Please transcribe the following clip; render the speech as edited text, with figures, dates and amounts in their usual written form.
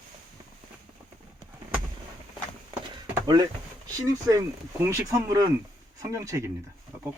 원래 신입생 공식 선물은 성경책입니다.